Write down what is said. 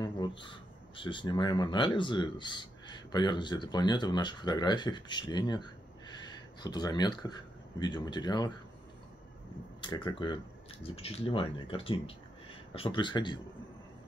Вот все снимаем анализы с поверхности этой планеты в наших фотографиях, впечатлениях, фотозаметках, видеоматериалах. Как такое запечатлевание картинки. А что происходило?